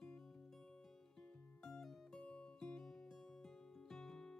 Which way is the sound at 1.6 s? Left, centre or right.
Centre.